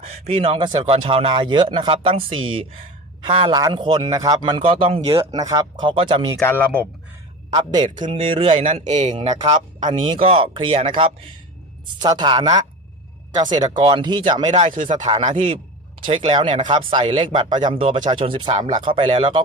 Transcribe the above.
พี่น้องเกษตรกรชาวนาเยอะนะครับ ตั้ง 4 5 ล้านคนนะครับ มันก็ต้องเยอะนะครับเขาก็จะมีการระบบ อัปเดตขึ้นเรื่อยๆ นั่นเองนะครับ อันนี้ก็เคลียร์นะครับ สถานะ เกษตรกรที่จะไม่ได้คือสถานะที่เช็คแล้วเนี่ยนะครับ ใส่เลขบัตรประจำตัวประชาชน 13 หลักเข้าไปแล้วแล้วก็